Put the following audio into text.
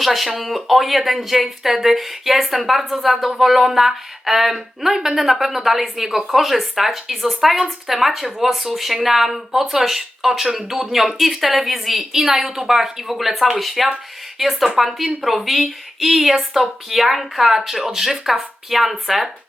Się o jeden dzień wtedy. Ja jestem bardzo zadowolona. No i będę na pewno dalej z niego korzystać. I zostając w temacie włosów, sięgnęłam po coś, o czym dudnią i w telewizji, i na YouTubach, i w ogóle cały świat. Jest to Pantene Pro V i jest to pianka, czy odżywka w piance.